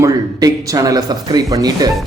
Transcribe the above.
Tamil tech சேனலை subscribe பண்ணிட்டு.